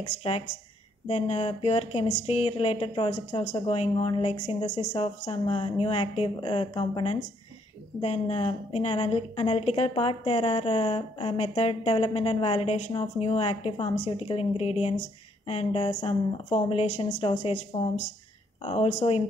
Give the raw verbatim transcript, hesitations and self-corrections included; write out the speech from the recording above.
Extracts. Then uh, pure chemistry related projects also going on, like synthesis of some uh, new active uh, components. Then uh, in anal- analytical part, there are uh, uh, method development and validation of new active pharmaceutical ingredients and uh, some formulations, dosage forms. Uh, also.